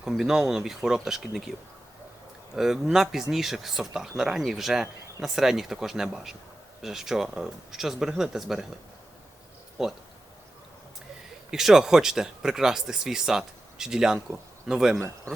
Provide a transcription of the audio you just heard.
Комбіновано від хвороб та шкідників. На пізніших сортах, на ранніх вже, на середніх також не бажано. Вже що зберегли, те зберегли. От. Якщо хочете прикрасити свій сад чи ділянку новими